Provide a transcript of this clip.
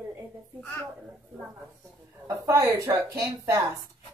El edificio en flamas. A fire truck came fast.